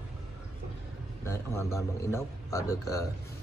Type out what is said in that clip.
Đấy, hoàn toàn bằng inox và được.